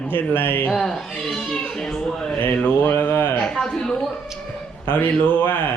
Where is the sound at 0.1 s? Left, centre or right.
Left.